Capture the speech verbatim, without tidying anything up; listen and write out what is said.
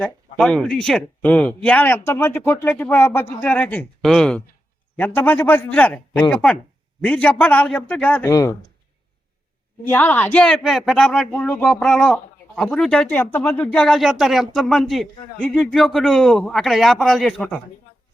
తలుపులు తీశారు. ఉమ్, ఇవాళ ఎంతమంది కొట్లెట్టి బ- బతుకుతున్నారండి? ఉమ్, ఎంతమంది బతుకుతున్నారు అది చెప్పండి. మీరు చెప్పండి, వాళ్ళు చెప్తే కాదు. ఉమ్. ఇవాళ అదే పి- పిఠాపురం గుళ్ళు గోపురాలు అభివృద్ధి అయితే ఎంతమంది ఉద్యోగాలు చేస్తారు, ఎంతమంది నిరుద్యోగులు అక్కడ వ్యాపారాలు చేసుకుంటారు.